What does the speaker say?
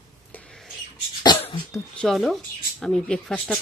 তো চলো আমি ব্রেকফাস্টটা।